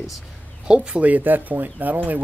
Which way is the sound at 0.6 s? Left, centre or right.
Right.